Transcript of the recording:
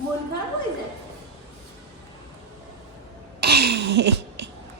মন খারাপ হয়ে যায়।